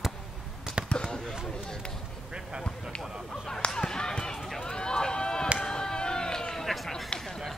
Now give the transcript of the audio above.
Great pass to start that off. I shouldn't have. Next time.